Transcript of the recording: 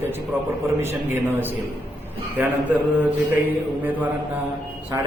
त्याची proper permission घेणं असेल, त्यानंतर जे काही उमेदवारांना साड्या.